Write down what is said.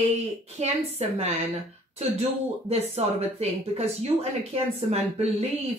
A Cancer man to do this sort of a thing, because you and a Cancer man believe.